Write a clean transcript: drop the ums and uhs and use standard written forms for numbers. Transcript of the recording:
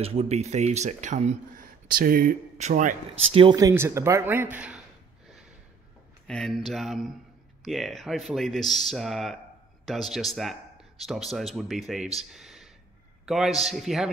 Would-be thieves that come to try steal things at the boat ramp. And yeah, hopefully this does just that, stops those would-be thieves. Guys, if you have